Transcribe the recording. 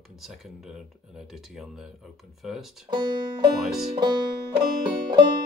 Open second and a ditty on the open first, twice.